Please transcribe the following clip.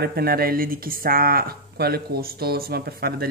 Pennarelli di chissà quale costo, insomma, per fare degli